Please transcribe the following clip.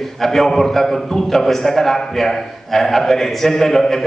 Abbiamo portato tutta questa Calabria a Venezia. È vero.